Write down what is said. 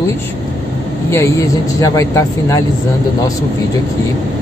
E aí a gente já vai estar finalizando o nosso vídeo aqui.